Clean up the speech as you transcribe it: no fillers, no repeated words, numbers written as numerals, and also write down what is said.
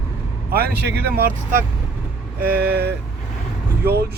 Aynı şekilde Martı TAG yolcu.